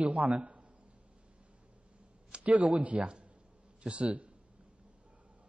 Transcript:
的话呢，第二个问题啊，就是。